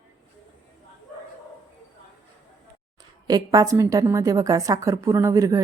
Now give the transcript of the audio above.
एक 5 मिनिटांमध्ये बघा साखर पूर्ण विरघळली.